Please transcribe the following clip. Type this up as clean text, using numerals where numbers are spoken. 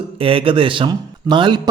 ഏകദേശം